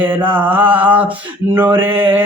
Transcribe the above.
নূরে।